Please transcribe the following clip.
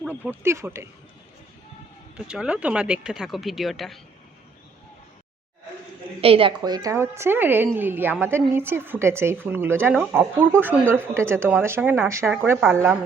পুরো ভর্তি ফোটে। তো চলো তোমরা দেখতে থাকো ভিডিওটা। এই দেখো, এটা হচ্ছে রেন লিলি, আমাদের নিচে ফুটেছে এই ফুলগুলো, জানো অপূর্ব সুন্দর ফুটেছে। তোমাদের সঙ্গে না শেয়ার করে পারলাম।